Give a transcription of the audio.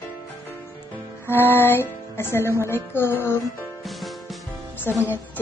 Hai, Assalamualaikum. Bersama dengan